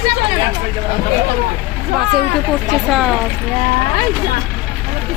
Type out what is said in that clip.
বাসে উঠে পড়ছে সব।